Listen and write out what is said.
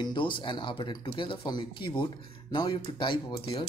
Windows and R button together from your keyboard. Now you have to type over there.